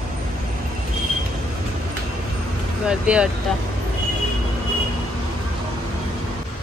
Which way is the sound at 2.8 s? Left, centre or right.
Centre.